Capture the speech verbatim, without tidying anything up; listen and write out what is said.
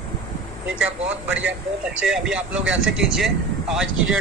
ठीक है, बहुत बढ़िया, बहुत अच्छे। अभी आप लोग ऐसे कीजिए, आज की डेट।